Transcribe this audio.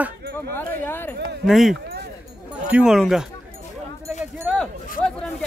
नहीं, क्यों मारूंगा?